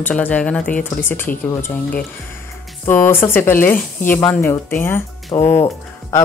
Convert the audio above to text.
चला जाएगा ना तो ये थोड़ी सी ठीक हो जाएंगे। तो सबसे पहले ये बांधने होते हैं। तो।